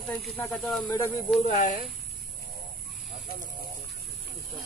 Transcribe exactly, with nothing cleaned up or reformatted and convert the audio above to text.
कितना कचरा मेढक भी बोल रहा है।